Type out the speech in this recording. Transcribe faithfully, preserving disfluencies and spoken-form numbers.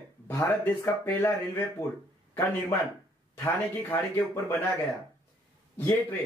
भारत देश का पहला रेलवे पुल का निर्माण थाने की खाड़ी के ऊपर बना गया। ये ट्रेन।